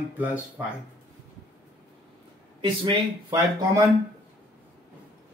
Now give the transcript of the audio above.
Plus 5, इसमें 5 common.